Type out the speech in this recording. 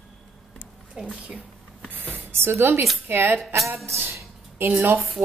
Thank you. So don't be scared, add enough.